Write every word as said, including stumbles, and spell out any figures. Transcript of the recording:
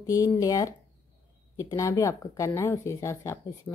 तीन लेयर जितना भी आपको करना है उस हिसाब से आप इसमें।